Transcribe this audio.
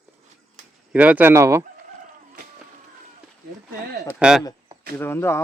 இதை வச்சா என்ன ஆகும்? இதை வந்து.